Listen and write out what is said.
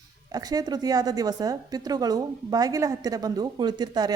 ಅಕ್ಷಯ ತೃತೀಯಾದ ದಿವಸ ಪಿತೃಗಳು ಬಾಗಿಲ ಹತ್ತಿರ ಬಂದು ಕುಳಿತಿರ್ತಾರೆ.